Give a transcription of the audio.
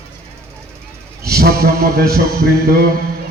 সদ্ধর্ম দেশকবৃন্দ।